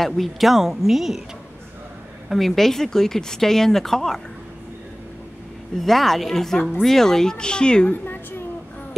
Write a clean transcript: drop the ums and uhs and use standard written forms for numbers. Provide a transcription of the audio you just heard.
That we don't need. I mean, basically, could stay in the car. That is a really cute.